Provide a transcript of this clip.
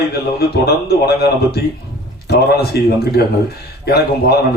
இதில் வந்து தொடர்ந்து வணங்கானை பற்றி தவறான செய்தி வந்துகிட்டே இருந்தது. எனக்கும் பாலன்.